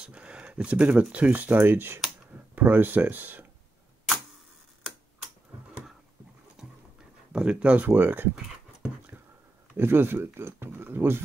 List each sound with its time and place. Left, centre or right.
0.0 s speech: centre
6.6 s a sound: centre
7.3 s speech: centre
9.8 s speech: right